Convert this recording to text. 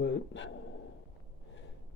But.